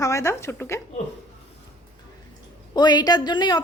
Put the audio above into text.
খাওয়াই দাও ছোট্টুকে। ও এইটার জন্যই।